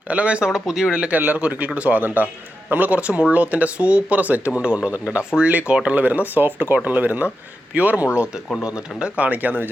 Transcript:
Hello guys, നമ്മുടെ പുതിയ വീഡിയോയിലേക്ക് എല്ലാവർക്കും ഒരിക്കൽ കൂടി സ്വാഗതം കേട്ടോ. നമ്മൾ കുറച്ച് മുള്ളോത്തിന്റെ സൂപ്പർ സെറ്റ് മുണ്ട് കൊണ്ടുവന്നിട്ടുണ്ട് കേട്ടോ. ഫുള്ളി കോട്ടണിൽ വരുന്ന, സോഫ്റ്റ് കോട്ടണിൽ വരുന്ന പ്യുവർ മുള്ളോത്ത് കൊണ്ടുവന്നിട്ടുണ്ട്. കാണിക്കാമെന്ന്.